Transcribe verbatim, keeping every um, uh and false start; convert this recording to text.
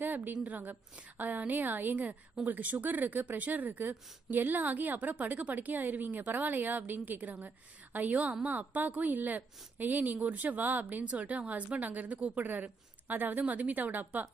அப்படின்றாங்க. அனே ஏங்க உங்களுக்கு சுகர் இருக்கு, ப்ரெஷர் இருக்கு, எல்லாம் ஆகி அப்புறம் படுக்க படுக்கை ஆயிருவீங்க, பரவாயில்லையா அப்படின்னு கேட்குறாங்க. ஐயோ அம்மா அப்பாவுக்கும் இல்லை, ஐயே நீங்கள் ஒரு நிமிஷம் வா அப்படின்னு சொல்லிட்டு அவங்க ஹஸ்பண்ட் அங்கேருந்து கூப்பிடுறாரு. அதாவது மதுமிதாவோட அப்பா.